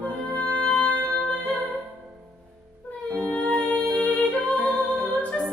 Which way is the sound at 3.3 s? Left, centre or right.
Left.